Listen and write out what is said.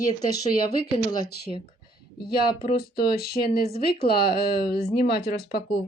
Є те, що я викинула чек. Я просто ще не звикла знімати розпаковку.